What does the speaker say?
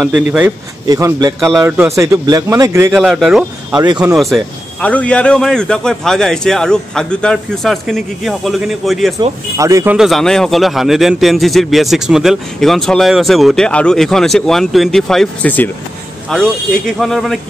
125। এইখন ব্লেক কালাৰটো আছে, এইটো ব্লেক মানে গ্ৰে কালাৰটো আৰু এইখনো আছে। আৰু ইয়াৰেও মানে দুটাকৈ ভাগ আহিছে আৰু ভাগ দুটাৰ ফিচাৰ্ছখিনি কি কি সকলোখিনি কৈ দি আছোঁ। আৰু এইখনতো জানাই সকলোৱে, 110 চিচিৰ BS6 model, এইখন চলাই আছে বহুতে। আৰু এইখন হৈছে 125 চিচিৰ। আৰু এইকেইখনৰ মানে।